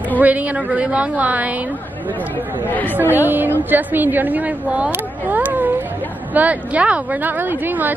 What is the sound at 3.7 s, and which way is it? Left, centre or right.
A woman's voice, right.